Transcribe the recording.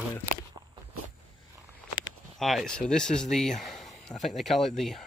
with. All right, so this is the, I think they call it the